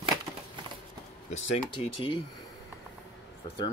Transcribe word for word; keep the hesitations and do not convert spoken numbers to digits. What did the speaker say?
The Sync T T for thermal.